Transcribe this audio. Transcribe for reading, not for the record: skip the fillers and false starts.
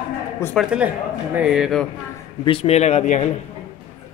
उस पर चले? नहीं, ये तो बीच में ये लगा दिया है ना।